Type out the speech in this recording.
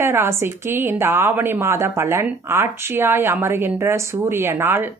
ராசிக்கு இந்த ஆவணி மாத பலன். ஆட்சியாய் அமர்கின்ற சூரியனால்.